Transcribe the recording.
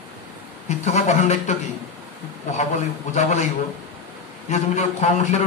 শিক্ষকৰ প্ৰধান দায়িত্ব কি? পঢ়াব লাগিব, বুজাব লাগিব। এতিয়া তুমি খং উঠিলেতো।